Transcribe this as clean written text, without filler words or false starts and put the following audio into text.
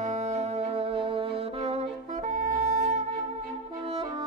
(no speech)